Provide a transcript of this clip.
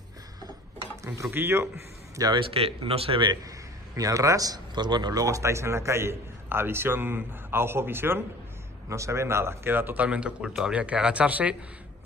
Un truquillo, ya veis que no se ve ni al ras. Pues bueno, luego estáis en la calle a visión, a ojo visión, no se ve nada, queda totalmente oculto. Habría que agacharse.